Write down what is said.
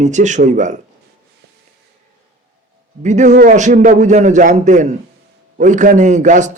নিচে শৈবাল। বিদেহ অসীমবাবু যেন জানতেন ওইখানে গাছ।